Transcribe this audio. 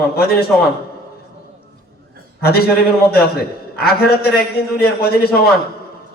কয়দিনের সমান? হাদিস শরীফের মধ্যে আছে, আখিরাতের একদিন দুনিয়ার কয়দিনের সমান?